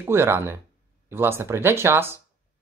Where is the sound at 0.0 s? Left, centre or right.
Right.